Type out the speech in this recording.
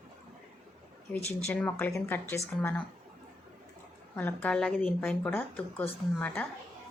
ఇవి చిన్న చిన్న ముక్కల కింద కట్ చేసుకుని మనం ములక్కాడలాగే దీనిపైన కూడా తుక్కు వస్తుందన్నమాట.